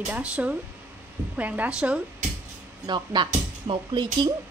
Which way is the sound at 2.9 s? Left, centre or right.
Right.